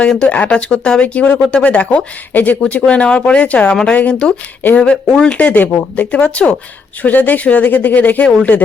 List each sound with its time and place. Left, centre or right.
0.1 s speech: centre